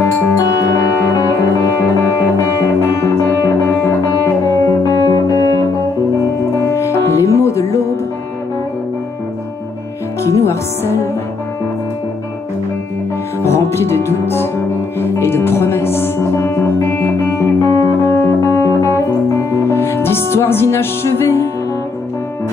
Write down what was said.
Les mots de l'aube qui nous harcèlent, remplis de doutes et de promesses, d'histoires inachevées.